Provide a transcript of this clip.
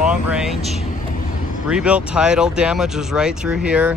Long range, rebuilt title, damage was right through here.